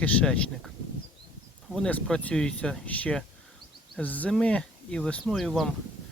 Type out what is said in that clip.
Кишечник. Вони спрацюються ще з зими і весною вам.